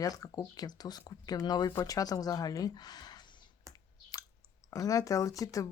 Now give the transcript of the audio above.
Дев'ятка кубків, туз кубків, новий початок взагалі. Знаєте, летіти.